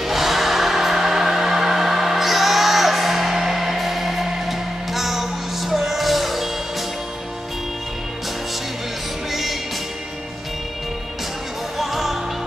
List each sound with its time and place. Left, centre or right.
0.0 s music: centre
9.3 s music: centre
11.8 s music: centre